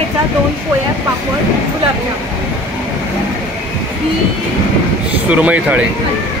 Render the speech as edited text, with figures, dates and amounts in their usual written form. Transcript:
दोन पोळ्या, पापड, गुलाबजाम. ही सुरमई थाळी.